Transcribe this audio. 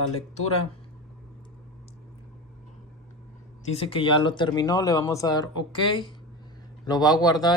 La lectura. Dice que ya lo terminó, le vamos a dar OK. Lo va a guardar.